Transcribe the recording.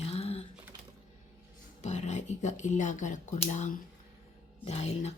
Para ilaga ko lang dahil.